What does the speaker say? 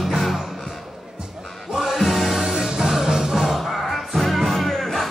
What is it good for? Absolutely.